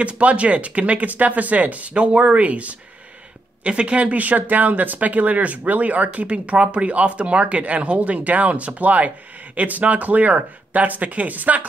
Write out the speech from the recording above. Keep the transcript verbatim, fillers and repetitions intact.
Its budget, can make its deficit, no worries. If it can be shut down that speculators really are keeping property off the market and holding down supply, it's not clear that's the case. It's not.